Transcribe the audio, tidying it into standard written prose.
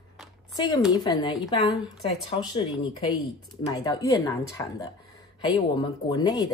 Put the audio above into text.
这个米粉呢，一般在超市里你可以买到越南产的，还有我们国内的。